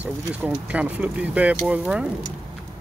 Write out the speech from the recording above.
So we're just going to kind of flip these bad boys around.